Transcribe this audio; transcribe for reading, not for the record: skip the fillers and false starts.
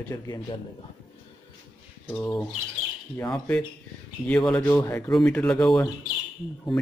Gain कर लेगा। तो यहाँ पे ये वाला जो हाइग्रोमीटर लगा हुआ है।